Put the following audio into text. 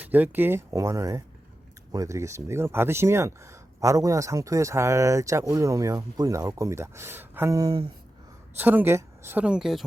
10개에 5만원에 보내드리겠습니다. 이거는 받으시면 바로 그냥 상토에 살짝 올려놓으면 뿌리 나올 겁니다. 한 30개? 30개.